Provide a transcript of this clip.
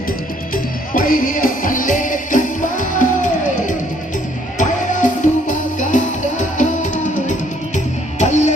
ไปเที่ยวทะเลกันไหม ไปลองดูปะการัง ทะเล